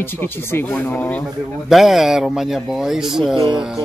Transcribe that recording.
Amici che ci seguono. Beh, Romagna Boys.